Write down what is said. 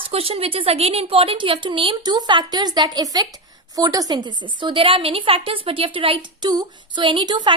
Question which is again important, you have to name two factors that affect photosynthesis. So there are many factors, but you have to write two. So any two factors.